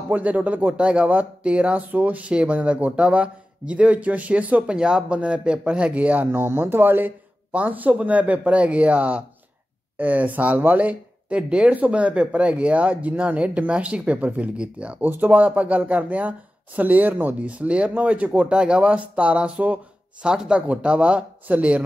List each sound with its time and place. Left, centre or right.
0.1 s speech: right
4.6 s speech: centre
6.3 s speech: right
7.5 s speech: right
15.0 s speech: right
18.5 s speech: right